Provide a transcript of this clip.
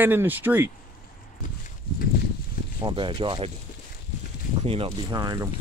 In the street. My bad, y'all had to clean up behind them.